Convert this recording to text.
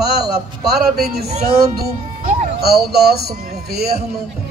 Fala parabenizando ao nosso governo.